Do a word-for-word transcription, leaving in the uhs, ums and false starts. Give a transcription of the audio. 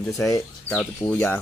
จะใช้กาวตะปูยา